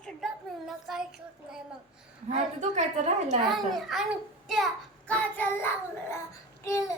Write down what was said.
डॉक्टरना काहीच होत नाही मग. हा, ते दुखायचं राहिलं आता. आणि त्या काचा लागलं ते.